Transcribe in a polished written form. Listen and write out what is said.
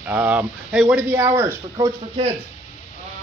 Hey, what are the hours for Coach for Kids?